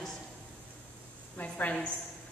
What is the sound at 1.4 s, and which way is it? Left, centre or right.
Speech, left.